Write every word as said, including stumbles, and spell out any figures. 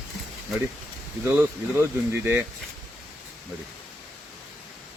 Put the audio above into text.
ನೋಡಿ, ಇದರಲ್ಲೂ ಇದರಲ್ಲೂ ಜುಂಜಿದೆ ನೋಡಿ.